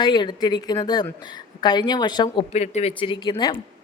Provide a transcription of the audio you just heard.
എടുത്തിരിക്കുന്നത് കഴിഞ്ഞ വർഷം ഉപ്പിലിട്ട് വെച്ചിരിക്കുന്ന.